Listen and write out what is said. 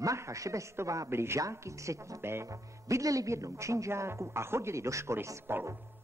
Mach a Šebestová byli žáky 3. B, bydleli v jednom činžáku a chodili do školy spolu.